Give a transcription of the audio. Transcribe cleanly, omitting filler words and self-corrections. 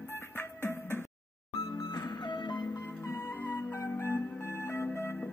(no speech)